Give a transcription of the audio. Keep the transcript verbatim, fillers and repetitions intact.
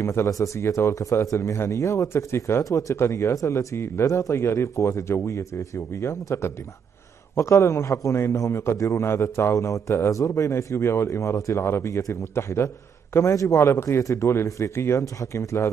الأساسية والكفاءة المهنية والتكتيكات والتقنيات التي لدى طياري القوات الجوية الإثيوبية متقدمة. وقال الملحقون إنهم يقدرون هذا التعاون والتآزر بين إثيوبيا والإمارات العربية المتحدة، كما يجب على بقية الدول الإفريقية أن تحكي مثل هذا.